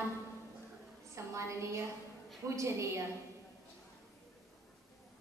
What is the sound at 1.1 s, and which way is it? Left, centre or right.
A woman's voice, right.